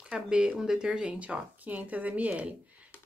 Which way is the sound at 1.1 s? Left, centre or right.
Right.